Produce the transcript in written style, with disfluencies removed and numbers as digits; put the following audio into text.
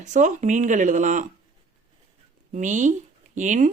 So மீன்கள் எழுதலாம். Me in.